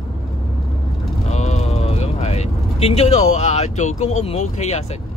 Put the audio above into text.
哦，咁係建築度啊，做工 O 唔 OK 啊？食。